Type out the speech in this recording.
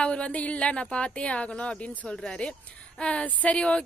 அவர் வந்து இல்ல நான் பார்த்தே ஆகணும் அப்படின்னு சொல்றாரு. சரி.